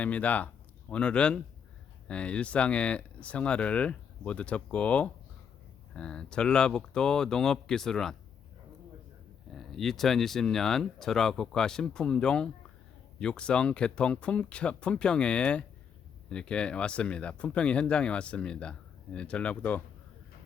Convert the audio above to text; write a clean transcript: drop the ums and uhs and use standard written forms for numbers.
입니다. 오늘은 일상의 생활을 모두 접고 전라북도 농업기술원 2020년 절화국화 신품종 육성 개통 품평회에 이렇게 왔습니다. 품평회 현장에 왔습니다. 전라북도.